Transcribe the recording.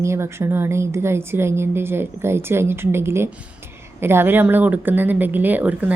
ഭക്ഷണമാണ്. ഇത് കഴിച്ച് കഴിഞ്ഞിട്ടുണ്ടെങ്കിൽ, രാവിലെ നമ്മൾ കൊടുക്കുന്നുണ്ടെങ്കിൽ അവർക്ക്.